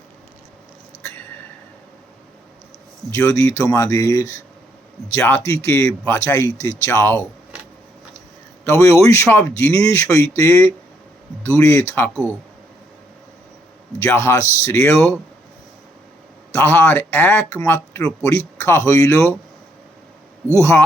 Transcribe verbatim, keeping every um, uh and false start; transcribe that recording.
যদি তোমাদের জাতিকে বাঁচাইতে চাও, তবে ওই সব জিনিস হইতে দূরে থাকো। যাহা শ্রেয় তাহার একমাত্র পরীক্ষা হইল উহা।